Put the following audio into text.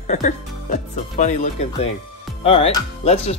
That's a funny looking thing. All right, let's just